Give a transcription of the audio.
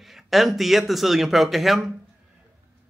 Inte jättesugen på att åka hem.